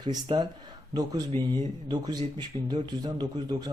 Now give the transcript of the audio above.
Kristal 970.400'den 990.